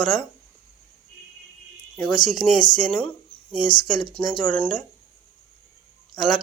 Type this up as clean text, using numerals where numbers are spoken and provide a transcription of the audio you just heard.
ఇగో chicken వేసాను, వేసి కలుపుతున్నాను చూడండి. అలా.